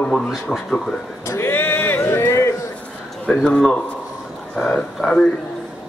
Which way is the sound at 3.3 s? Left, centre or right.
Centre.